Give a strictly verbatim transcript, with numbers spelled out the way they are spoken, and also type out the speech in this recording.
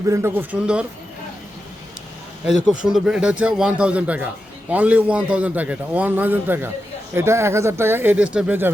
প্রিন্টটা খুব সুন্দর, এই যে খুব সুন্দর। এটা হচ্ছে ওয়ান থাউজেন্ড টাকা, only one thousand টাকা। এটা ওয়ান থাউজেন্ড টাকা, এটা এক হাজার টাকা এই ড্রেসটা পেয়ে যাবে।